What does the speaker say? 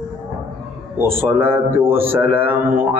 Wassalatu wassalamu.